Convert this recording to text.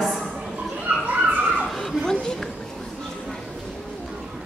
Вон Вика.